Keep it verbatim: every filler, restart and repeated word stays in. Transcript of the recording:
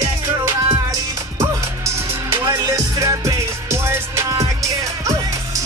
That karate. Uh. Boy, listen to that bass, boy, it's knocking. Uh.